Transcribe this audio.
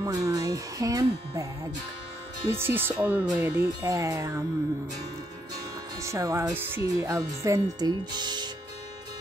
My handbag, which is already, shall I say, a vintage.